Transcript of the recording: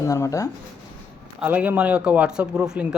అనమాట. అలాగే మన యొక్క WhatsApp group link.